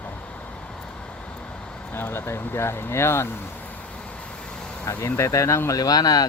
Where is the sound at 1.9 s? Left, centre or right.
Left.